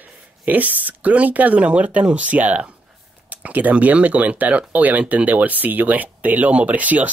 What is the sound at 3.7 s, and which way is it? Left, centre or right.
Speech, right.